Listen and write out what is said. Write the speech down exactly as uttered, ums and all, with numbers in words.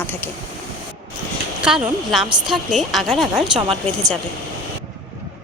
থাকে, কারণ লাম্পস থাকলে আগার আগার জমাট বেঁধে যাবে।